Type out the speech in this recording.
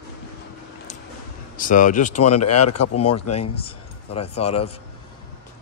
So just wanted to add a couple more things that I thought of.